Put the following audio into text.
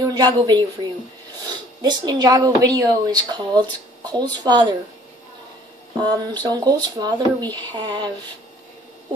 Ninjago video for you. This Ninjago video is called Cole's Father. So in Cole's Father we have